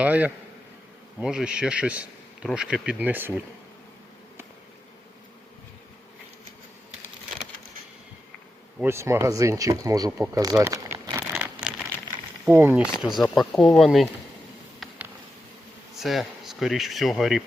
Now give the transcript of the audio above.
Може, ще щось трошки піднесуть. Ось магазинчик можу показати. Повністю запакований. Це, скоріш всього, ріп.